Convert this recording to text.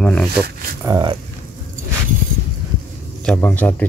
Untuk cabang satu.